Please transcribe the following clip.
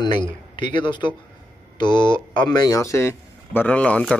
नहीं है। ठीक है दोस्तों, तो अब मैं यहाँ से बर्नर ऑन कर।